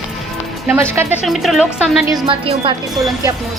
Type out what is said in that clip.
નમસ્કાર દર્શક મિત્રો, લોક સામના ન્યૂઝમાંથી હું ભારતી સોલંકી આપનું.